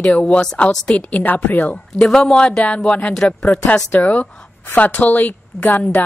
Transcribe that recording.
Was ousted in April. There were more than 100 protesters fatally gunned.